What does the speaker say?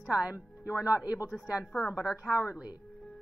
Time you are not able to stand firm, but are cowardly.